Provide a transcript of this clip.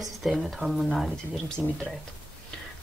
Sistemet hormonale, i cili është mësimi i tretë.